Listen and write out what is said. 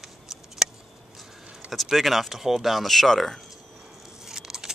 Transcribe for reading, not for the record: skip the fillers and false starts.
that's big enough to hold down the shutter.